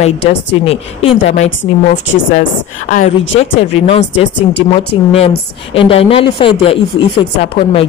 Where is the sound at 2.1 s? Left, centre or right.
Left.